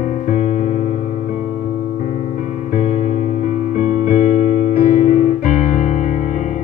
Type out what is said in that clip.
(no speech)